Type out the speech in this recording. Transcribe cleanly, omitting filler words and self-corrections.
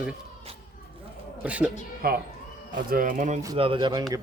प्रश्न. हा, आज मनोज दादा जरांगे.